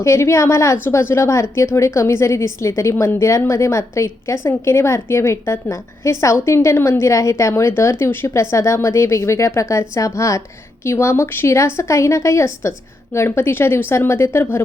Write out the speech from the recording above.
एरवी आम्हाला आजूबाजूला भारतीय थोडे कमी जरी दिसले तरी मंदिरांमध्ये मात्र इतक्या संख्येने भारतीय भेटतात ना. हे साऊथ इंडियन मंदिर आहे, त्यामुळे दर दिवशी प्रसादामध्ये वेगवेगळ्या प्रकारचा भात किंवा मग शिरा असं काही ना काही असतंच. गणपतीच्या दिवसांमध्ये तर.